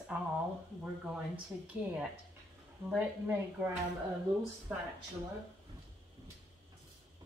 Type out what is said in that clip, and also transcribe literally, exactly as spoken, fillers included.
All we're going to get. Let me grab a little spatula.